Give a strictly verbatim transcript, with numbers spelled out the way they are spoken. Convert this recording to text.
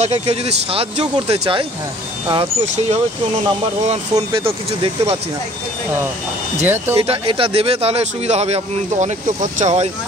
তাকে কেউ যদি সাহায্য করতে চায়, হ্যাঁ। আহ, তো সেইভাবে কোনো নাম্বার ফোনপে তো কিছু দেখতে পাচ্ছি না। ও, যেহেতু এটা এটা দেবে তাহলে সুবিধা হবে, আপনার তো অনেক তো খরচা হয়।